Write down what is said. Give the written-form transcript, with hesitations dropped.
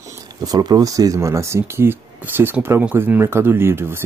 Eu falo pra vocês, mano, assim que vocês comprar alguma coisa no Mercado Livre, vocês